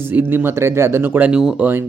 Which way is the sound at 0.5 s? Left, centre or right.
Right.